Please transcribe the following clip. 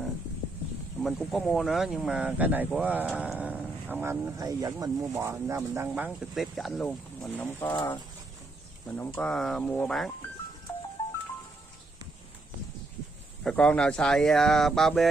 Mình cũng có mua nữa, nhưng mà cái này của ông anh hay dẫn mình mua bò, thành ra mình đang bán trực tiếp cho anh luôn, mình không có mua bán. Rồi con nào xài 3B.